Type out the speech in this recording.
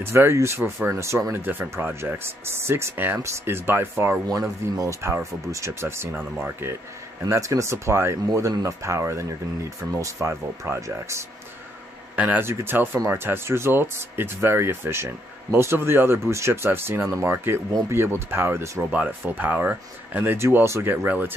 It's very useful for an assortment of different projects. 6 amps is by far one of the most powerful boost chips I've seen on the market, and that's going to supply more than enough power than you're going to need for most 5-volt projects. And as you can tell from our test results, it's very efficient. Most of the other boost chips I've seen on the market won't be able to power this robot at full power, and they do also get relatively